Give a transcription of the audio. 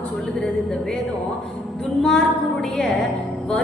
சொல்லுகிறது இந்த வேதம், துன்மார்க்கருடைய.